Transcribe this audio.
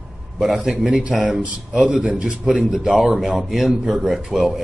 But I think many times, other than just putting the dollar amount in paragraph 12A,